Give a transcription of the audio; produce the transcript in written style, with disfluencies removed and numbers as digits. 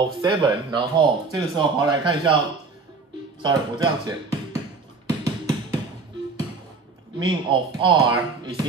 Of 7，然后这个时候好来看一下，sorry，我这样写，mean of r is